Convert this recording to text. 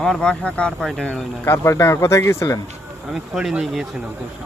আমার বাসা কার পাইটাঙ্গা। কারপাইডাঙ্গা কোথায় গিয়েছিলেন? আমি খড়ি নিয়ে গিয়েছিলাম।